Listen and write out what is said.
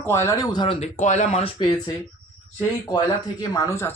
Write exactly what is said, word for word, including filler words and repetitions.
কয়লারই উদাহরণ দিই, কয়লা মানুষ পেয়েছে, সেই কয়লা থেকে মানুষ।